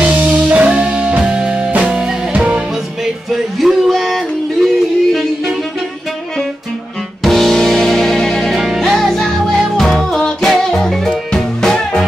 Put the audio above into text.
Love was made for you and me. As I went walking.